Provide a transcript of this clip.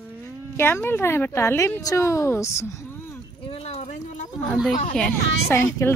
क्या मिल रहा है बेटा? लीमचूस। देखिए साइकिल।